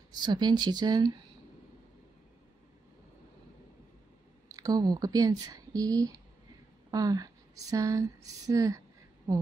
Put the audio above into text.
锁边起针，钩5个辫子，1、2、3、4、5。